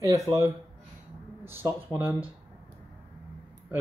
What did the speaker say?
Airflow stops one end.